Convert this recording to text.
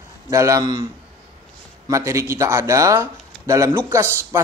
Dalam materi kita ada, dalam Lukas